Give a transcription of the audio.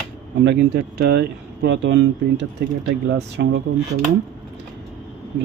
আমরা কিন্তু একটা পুরাতন প্রিন্টার থেকে একটা গ্লাস সংরক্ষণ করলাম।